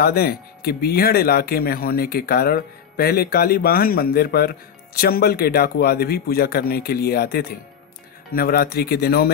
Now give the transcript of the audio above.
बता दें कि बीहड़ इलाके में होने के कारण पहले कालीबाहन मंदिर पर चंबल के डाकू आदि भी पूजा करने के लिए आते थे। नवरात्रि के दिनों में।